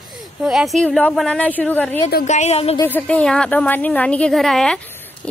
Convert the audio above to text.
तो ऐसे ही व्लॉग बनाना शुरू कर रही है। तो गाइस आप लोग देख सकते हैं यहाँ पे हमारी नानी के घर आया है।